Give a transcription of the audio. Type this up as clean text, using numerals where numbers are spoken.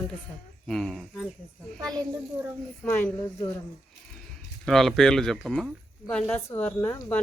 అంతే సార్. అంతే సార్. వాళ్ళ ఇల్లు దూరం ఉంది. మా ఇంట్లో దూరం. వాళ్ళ పేర్లు చెప్పమ్మా. బండా సువర్ణ.